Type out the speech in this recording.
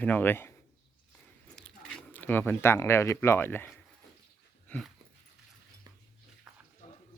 พี่น้องเอ้ย ถือว่าเพิ่นตั้งแล้วเรียบร้อยเลย